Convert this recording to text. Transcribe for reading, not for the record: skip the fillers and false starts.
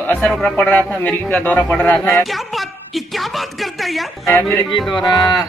असर ओकरा पड़ रहा था, मिर्गी का दौरा पड़ रहा था। क्या बात करता है यार? मिर्गी दौरा।